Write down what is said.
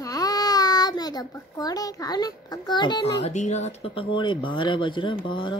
है, मैं तो पकौड़े खाने, पकौड़े। अब आधी रात पे पकौड़े, 12 बज रहे हैं, 12।